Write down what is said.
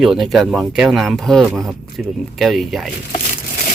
โยชน์ในการวางแก้วน้ำเพิ่มนะครับ ที่เป็นแก้วใหญ่ๆ